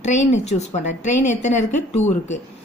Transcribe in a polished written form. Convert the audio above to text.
Train choose பண்ணுறேன். Train எத்தனை இருக்குது? 2 இருக்குது.